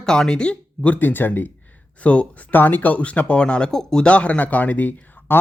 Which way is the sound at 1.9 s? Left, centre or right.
Left.